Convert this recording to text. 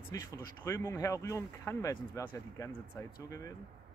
Jetzt nicht von der Strömung her rühren kann, weil sonst wäre es ja die ganze Zeit so gewesen.